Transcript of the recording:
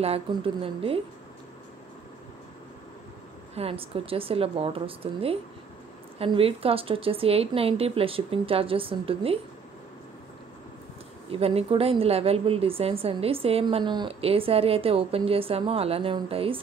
Black ఉంటుందండి. హ్యాండ్స్కి వచ్చేసి ఇలా బార్డర్ వస్తుంది. అండ్ వీటి కాస్ట్ వచ్చేసి 890 plus shipping charges ఉంటుంది. ఇవన్నీ కూడా ఇందులో అవైలబుల్ డిజైన్స్ అండి. సేమ్ మనం ఏ శారీ అయితే ఓపెన్ చేసామో అలానే ఉంటాయి.